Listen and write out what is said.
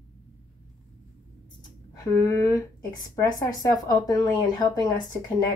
Express ourselves openly and helping us to connect.